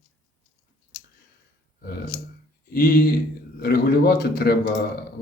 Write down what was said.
І регулювати треба.